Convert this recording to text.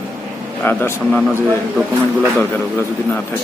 Others অন্যান্য যে ডকুমেন্টগুলো দরকার ওগুলো যদি না থাকে।